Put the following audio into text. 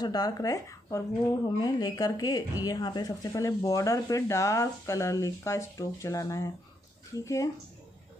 Dark रहे, और वो हमें लेकर के यहाँ पे सबसे पहले बॉर्डर पे डार्क कलर का स्ट्रोक चलाना है, ठीक है।